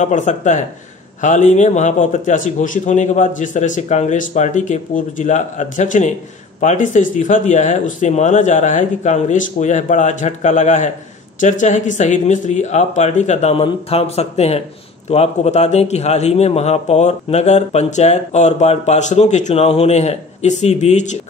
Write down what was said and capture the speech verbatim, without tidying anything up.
पड़ सकता है। हाल ही में महापौर प्रत्याशी घोषित होने के बाद जिस तरह से कांग्रेस पार्टी के पूर्व जिला अध्यक्ष ने पार्टी से इस्तीफा दिया है, उससे माना जा रहा है कि कांग्रेस को यह बड़ा झटका लगा है। चर्चा है कि शहीद मिस्त्री आप पार्टी का दामन थाम सकते हैं। तो आपको बता दें कि हाल ही में महापौर, नगर पंचायत और वार्ड पार्षदों के चुनाव होने हैं। इसी बीच।